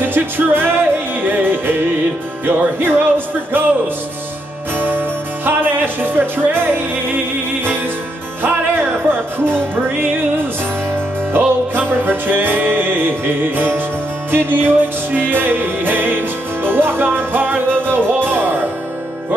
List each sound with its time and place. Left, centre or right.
0.0 s music: right
4.7 s music: right
11.3 s music: right